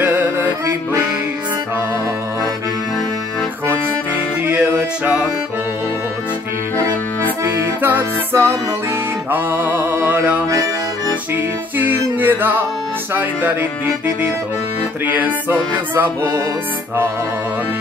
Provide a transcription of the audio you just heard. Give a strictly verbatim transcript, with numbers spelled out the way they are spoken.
Vrchy blízkali. Choď ty, dievča, choď ty, spýtať sa mlynára, či ti nedá šajdari di di di dom, triesok za vostári.